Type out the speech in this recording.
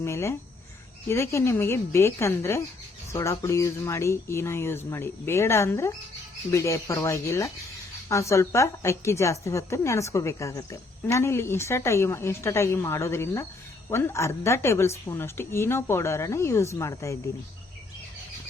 ಮೇಲೆ ಇದಕ್ಕೆ ನಿಮಗೆ ಬೇಕಂದರೆ ಸೋಡಾ ಪುಡಿ ಯೂಸ್ ಮಾಡಿ, ಈನೋ ಯೂಸ್ ಮಾಡಿ, ಬೇಡ ಅಂದರೆ ಬಿಡಿ, ಪರವಾಗಿಲ್ಲ. ಸ್ವಲ್ಪ ಅಕ್ಕಿ ಜಾಸ್ತಿ ಹೊತ್ತು ನೆನೆಸ್ಕೋಬೇಕಾಗತ್ತೆ. ನಾನಿಲ್ಲಿ ಇನ್ಸ್ಟಂಟಾಗಿ ಮಾಡೋದ್ರಿಂದ ಒಂದು ಅರ್ಧ ಟೇಬಲ್ ಸ್ಪೂನಷ್ಟು ಈನೋ ಪೌಡರನ್ನು ಯೂಸ್ ಮಾಡ್ತಾ ಇದ್ದೀನಿ.